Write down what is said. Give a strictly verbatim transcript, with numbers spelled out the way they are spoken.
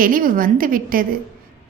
தெளிவு வந்துவிட்டது.